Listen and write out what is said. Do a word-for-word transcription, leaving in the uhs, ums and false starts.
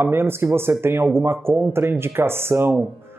A menos que você tenha alguma contraindicação.